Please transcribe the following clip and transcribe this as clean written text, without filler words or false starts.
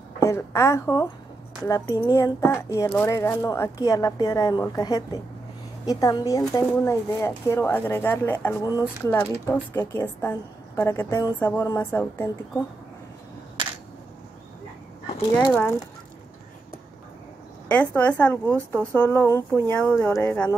El ajo, la pimienta y el orégano aquí a la piedra de molcajete. Y también tengo una idea, quiero agregarle algunos clavitos que aquí están para que tenga un sabor más auténtico. Y ahí van. Esto es al gusto, solo un puñado de orégano.